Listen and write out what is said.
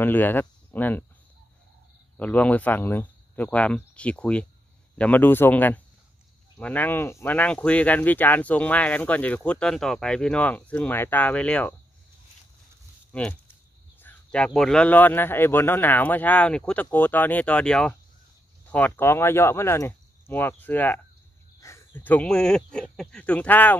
มันเหลือสักนั่น ก็ล่วงไปฝั่งหนึ่งด้วยความขี้คุย เดี๋ยวมาดูทรงกัน มานั่งคุยกันวิจารณ์ทรงไม้กันก่อนจะไปขุดต้นต่อไปพี่น้อง ซึ่งหมายตาไว้แล้ว นี่ จากบนร้อนๆนะ ไอ้บนหนาวๆเมื่อเช้านี่ ขุดตะโกตอนี้ตอเดียว ถอดกองเอาเยาะมาแล้วนี่ หมวกเสื้อ ถุงมือ ถุงเท้า